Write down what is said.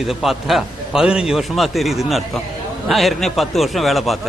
இதை பார்த்தா 15 வருஷமாக தெரியுதுன்னு அர்த்தம். நான் ஏற்கனவே 10 வருஷம் வேலை பார்த்தேன்.